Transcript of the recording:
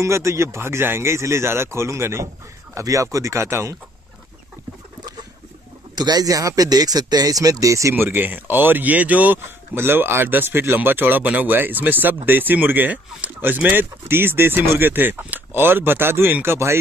तो ये भाग जाएंगे, इसलिए ज़्यादा खोलूंगा नहीं, अभी आपको दिखाता हूँ। तो गाइज यहाँ पे देख सकते हैं इसमें देसी मुर्गे हैं और ये जो मतलब 8-10 फीट लंबा चौड़ा बना हुआ है, इसमें सब देसी मुर्गे हैं और इसमें 30 देसी मुर्गे थे। और बता दूं इनका भाई।